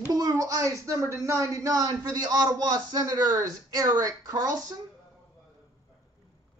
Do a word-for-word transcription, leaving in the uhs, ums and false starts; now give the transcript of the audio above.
Blue Ice number to ninety-nine for the Ottawa Senators, Erik Karlsson.